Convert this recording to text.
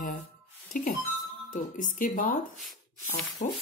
है, ठीक है। तो इसके बाद आपको।